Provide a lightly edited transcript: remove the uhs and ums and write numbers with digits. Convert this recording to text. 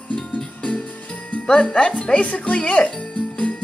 But that's basically it.